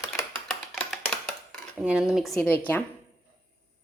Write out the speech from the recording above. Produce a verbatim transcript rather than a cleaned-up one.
ഞാനൊന്ന് മിക്സ് ചെയ്ത് വെക്കാം.